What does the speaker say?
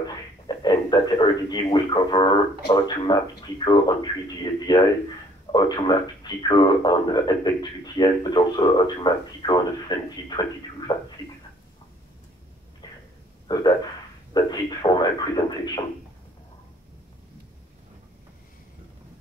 And that RDD will cover how to map TECO on 3G SDI, how to map TECO on MPEG-2 TS, but also how to map TECO on a SMPTE 2256. So that's it for my presentation.